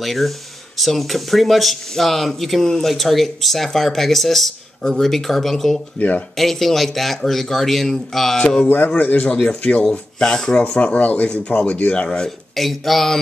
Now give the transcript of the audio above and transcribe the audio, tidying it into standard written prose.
Later. So pretty much you can like target Sapphire Pegasus or Ruby Carbuncle. Yeah. Anything like that, or the Guardian. So wherever it is on your field, back row, front row, it can probably do that, right?